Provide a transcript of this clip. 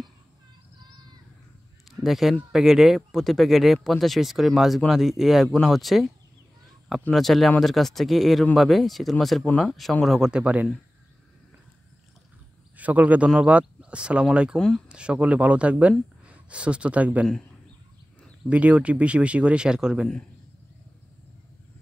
দেখেন প্যাকেটে, প্রতি প্যাকেটে 50 পিস করে মাছ গোনা হচ্ছে। আপনারা চাইলে আমাদের কাছ থেকে এরমভাবে চিতল মাছের পোনা সংগ্রহ করতে পারেন। সকলকে ধন্যবাদ। আসসালামু আলাইকুম। সকলে ভালো থাকবেন, সুস্থ থাকবেন। ভিডিওটি বেশি বেশি করে শেয়ার করবেন।